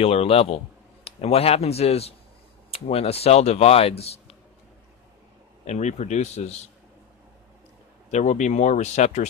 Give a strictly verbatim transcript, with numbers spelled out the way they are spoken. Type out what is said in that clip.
Level. And what happens is when a cell divides and reproduces, there will be more receptor